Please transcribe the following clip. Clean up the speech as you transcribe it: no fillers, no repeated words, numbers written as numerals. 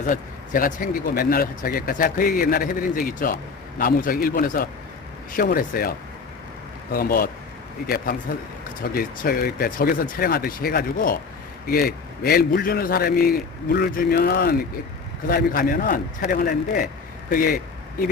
그래서 제가 챙기고 맨날 저기 제가 그 얘기 옛날에 해드린 적 있죠. 나무 저기 일본에서 시험을 했어요. 그거 뭐 이게 방사 저기 이렇게 적외선 촬영하듯이 해가지고 이게 매일 물 주는 사람이 물을 주면 그 사람이 가면은 촬영을 했는데 그게.